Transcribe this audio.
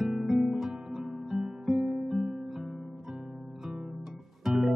(no speech)